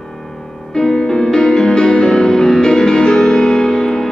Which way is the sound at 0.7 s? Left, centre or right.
Centre.